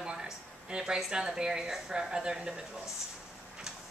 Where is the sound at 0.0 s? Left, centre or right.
Centre.